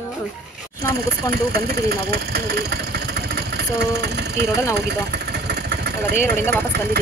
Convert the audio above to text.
ನಾವು ಮುಗಿಸ್ಕೊಂಡು ಬಂದಿದ್ದೀವಿ ನಾವು ನೋಡಿ. ಸೊ ಈ ರೋಡಲ್ಲಿ ನಾವು ಹೋಗಿದ್ದು, ಇವಾಗ ಅದೇ ರೋಡಿಂದ ವಾಪಸ್ ಬಂದಿದ್ದೀವಿ.